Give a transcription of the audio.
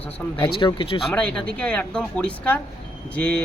প্রশাসন দেয়নি। আজকেও কিছু আমরা এটা দিকে একদম পরিষ্কার যে।